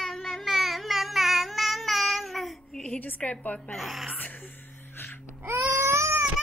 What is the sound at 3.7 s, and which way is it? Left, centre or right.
Speech, centre.